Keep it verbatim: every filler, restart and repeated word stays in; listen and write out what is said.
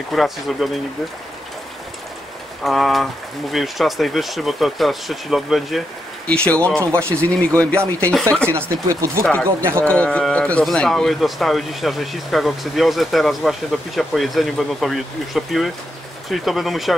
Kuracji zrobionej nigdy. A mówię, już czas najwyższy, bo to teraz trzeci lot będzie. I się łączą właśnie z innymi gołębiami i te infekcje następuje po dwóch Tak, tygodniach około e, okres wylęgu. dostały, dostały dziś na rzęsistkach kokcydiozę, teraz właśnie do picia po jedzeniu będą to już to piły, czyli to będą musiały.